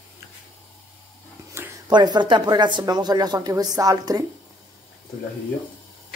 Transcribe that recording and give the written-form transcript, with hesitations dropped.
Poi nel frattempo, ragazzi, abbiamo tagliato anche quest'altri. Tagliati io.